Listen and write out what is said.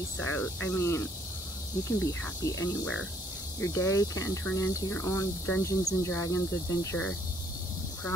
So, I mean, you can be happy anywhere. Your day can turn into your own Dungeons and Dragons adventure.